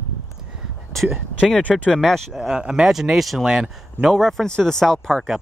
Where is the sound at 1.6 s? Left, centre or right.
Left.